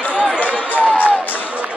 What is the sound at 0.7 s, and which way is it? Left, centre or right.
Run, left.